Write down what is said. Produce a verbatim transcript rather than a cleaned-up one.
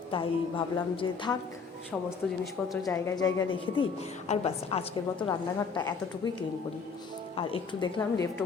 তাই ভাবলাম যে থাক, সমস্ত জিনিসপত্র জায়গায় জায়গায় রেখে দিই, আর বাস আজকের মতো রান্নাঘরটা এতটুকুই ক্লিন করি। আর একটু দেখলাম লেফট।